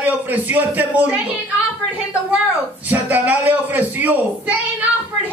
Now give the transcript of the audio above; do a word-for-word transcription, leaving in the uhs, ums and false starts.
Le ofreció este mundo. Satan offered him the world. Satanás le ofreció. Satan offered.